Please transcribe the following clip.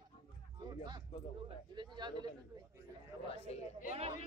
Area कुत्तों का होता है।